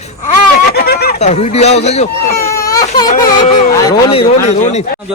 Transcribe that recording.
Video આવશે જો. રોની રોની રોની.